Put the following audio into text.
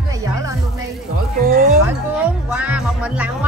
Cái này dở lên luôn đi. Gỏi cuốn. Gỏi cuốn, wow, một mình làm.